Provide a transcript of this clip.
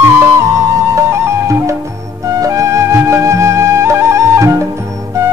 (no speech)